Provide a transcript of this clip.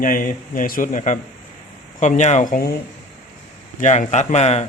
ใหญ่ใหญ่สุดนะครับ ความยาวของ ยางตัดมา